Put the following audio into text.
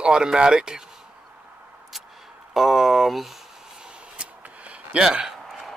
Automatic. Yeah.